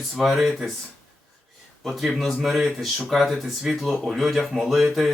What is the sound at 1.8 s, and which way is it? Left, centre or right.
Speech, centre.